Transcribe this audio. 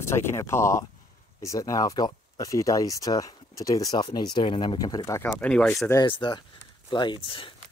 Taking it apart is that now I've got a few days to do the stuff that needs doing, and then we can put it back up. Anyway, so there's the blades.